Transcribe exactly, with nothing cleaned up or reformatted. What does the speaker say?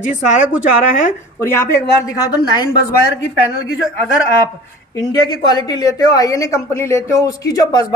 जी सारा कुछ आ रहा है। और यहाँ पे एक बार दिखा दो नाइन बस वायर की पैनल की, जो अगर आप इंडिया की क्वालिटी लेते हो, I N A company लेते हो, उसकी जो बस।